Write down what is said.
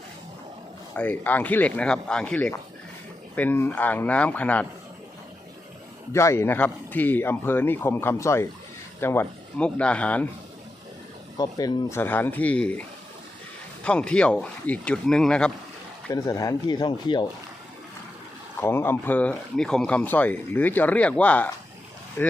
ไออ่างขี้เหล็กนะครับ อ่างขี้เหล็ก เป็นอ่างน้ำขนาด ย่อยนะครับ ที่อำเภอนิคมคำสร้อย จังหวัดมุกดาหาร ก็เป็นสถานที่ ท่องเที่ยวอีกจุดหนึ่งนะครับ เป็นสถานที่ท่องเที่ยว ของอำเภอนิคมคำสร้อย หรือจะเรียกว่า